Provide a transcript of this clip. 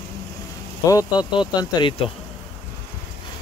Todo está enterito.